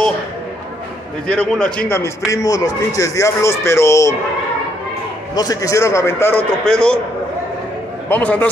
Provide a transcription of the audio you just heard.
Les dieron una chinga a mis primos, los pinches diablos, pero no se quisieron aventar otro pedo. Vamos a andar.